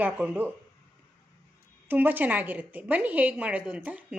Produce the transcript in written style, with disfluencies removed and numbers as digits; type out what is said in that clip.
ಹಾಕ್ಕೊಂಡು ತುಂಬ ಚೆನ್ನಾಗಿರುತ್ತೆ. ಬನ್ನಿ ಹೇಗೆ ಮಾಡೋದು ಅಂತ.